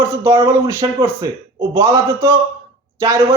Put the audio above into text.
করছে, 10 বলে 19 রান করছে। ও বল হাতে তো 4 ওভার।